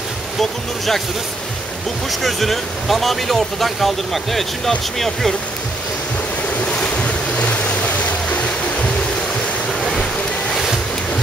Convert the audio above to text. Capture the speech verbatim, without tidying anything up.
Dokunduracaksınız. Bu kuş gözünü tamamıyla ortadan kaldırmak. Evet, şimdi atışımı yapıyorum.